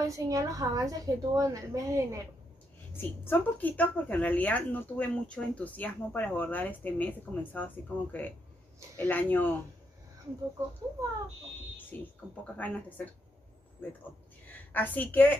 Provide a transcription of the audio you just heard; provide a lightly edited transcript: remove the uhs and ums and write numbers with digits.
Enseñar los avances que tuvo en el mes de enero. Sí, son poquitos porque en realidad no tuve mucho entusiasmo para bordar este mes. He comenzado así como que el año un poco, sí, con pocas ganas de hacer de todo. Así que